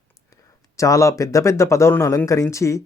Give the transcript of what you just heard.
చాలా పెద్ద పెద్ద పదవులను అలంకరించి.